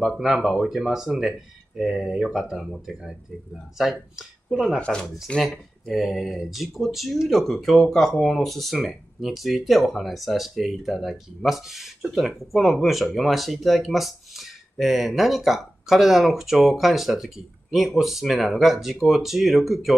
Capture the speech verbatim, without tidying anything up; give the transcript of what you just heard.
バックナンバー置いてますんで、えー、よかったら持って帰ってください。この中のですね、えー、自己治癒力強化法のすすめについてお話しさせていただきます。ちょっとね、ここの文章を読ませていただきます。えー、何か体の不調を感じたときにおすすめなのが自己治癒力強